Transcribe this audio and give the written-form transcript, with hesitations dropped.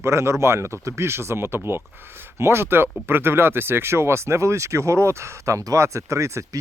Бере нормально, тобто більше за мотоблок. Можете придивлятися, якщо у вас невеличкий город, там 20, 30,